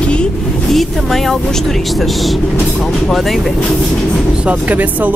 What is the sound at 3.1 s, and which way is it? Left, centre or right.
Speech, centre.